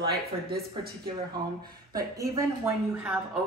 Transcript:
Light for this particular home, but even when you have